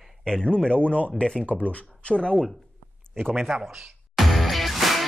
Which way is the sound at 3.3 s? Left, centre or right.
Centre.